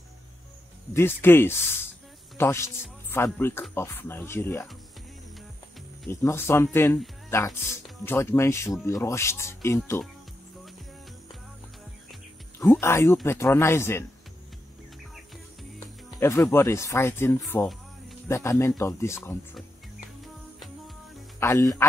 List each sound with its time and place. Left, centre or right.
0.9 s speech: centre
6.0 s speech: centre
12.1 s speech: centre
16.2 s speech: centre
21.4 s speech: centre